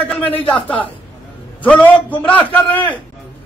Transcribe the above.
में नहीं जाता है। जो लोग गुमराह कर रहे हैं।